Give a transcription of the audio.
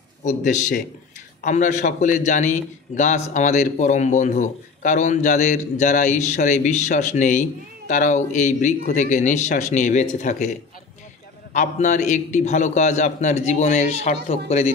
উদ্দেশ্যে। আমরা সকলে জানি গাছ আমাদের পরম বন্ধু, কারণ যারা ঈশ্বরে বিশ্বাস নেই তারাও এই বৃক্ষ থেকে নিঃশ্বাস নিয়ে বেঁচে থাকে। আপনার একটি ভালো কাজ আপনার জীবনের সার্থক করে দিতে।